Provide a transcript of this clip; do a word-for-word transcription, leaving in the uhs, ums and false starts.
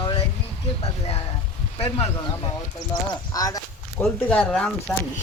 அவ்வளோ நீ கீழ்ப்பாக்கல பெருமாள் கவுண்டர். கொளுத்துக்கார ராமசாமி.